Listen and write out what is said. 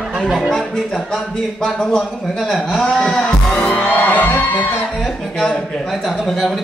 ใครบอกบ้านพี่จัดบ้านพี่บ้านน้องรอนก็เหมือนกันแหละ เหมือนกันเอฟเหมือนกันไปจัดก็เหมือนกันวันนี้